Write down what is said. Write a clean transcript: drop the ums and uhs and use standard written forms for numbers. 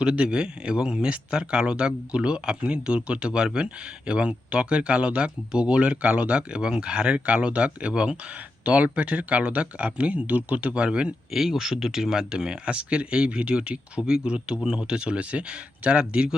করে দেবে এবং মেস্তার কালো দাগগুলো আপনি দূর করতে পারবেন এবং ত্বকের কালো দাগ, বগলের কালো দাগ এবং ঘাড়ের কালো দাগ এবং তলপেটের কালো দাগ আপনি দূর করতে পারবেন এই ওষুধ দুটির মাধ্যমে। আজকের এই ভিডিওটি খুবই গুরুত্বপূর্ণ হতে চলেছে। যারা দীর্ঘ